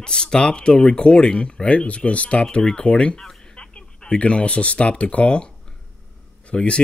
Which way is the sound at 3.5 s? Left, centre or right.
Left.